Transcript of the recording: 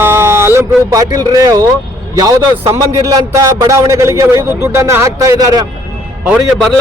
ಅಲ್ಲಮಪ್ರಭು ಪಾಟೀಲ್ ರೇ ಯಾವುದೋ ಸಂಬಂಧ ಇಲ್ಲ ಅಂತ ಬಡಾವಣೆಗಳಿಗೆ ಒಯ್ದು ದುಡ್ಡನ್ನು ಹಾಕ್ತಾ ಇದ್ದಾರೆ. ಅವರಿಗೆ.